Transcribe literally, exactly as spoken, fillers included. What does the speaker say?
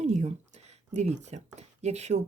Дивіться, якщо